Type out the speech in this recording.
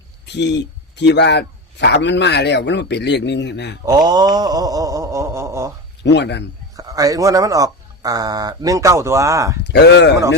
ที่ว่าสามมันมาแล้ว มันมาเป็นเลขหนึ่งนะ อ๋อ อ๋อ งวดนั้น ไอ้งวดนั้นมันออก 19 ตัว เออ มันออก